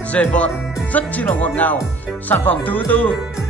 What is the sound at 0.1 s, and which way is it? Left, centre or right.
Music, left.